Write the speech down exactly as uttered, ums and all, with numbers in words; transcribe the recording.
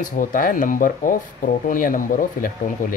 होता है number of proton या number of electron को लेकर।